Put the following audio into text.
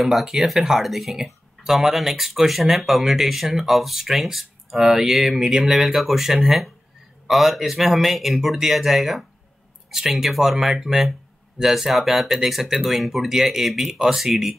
बाकी है, फिर हार्ड देखेंगे। तो हमारा नेक्स्ट क्वेश्चन है permutation of strings. ये मीडियम लेवल का क्वेश्चन है और इसमें हमें इनपुट दिया जाएगा स्ट्रिंग के फॉर्मेट में। जैसे आप यहाँ पे देख सकते हैं दो इनपुट दिया है, AB और CD।